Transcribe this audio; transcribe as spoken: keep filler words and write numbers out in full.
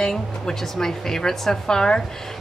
Which is my favorite so far.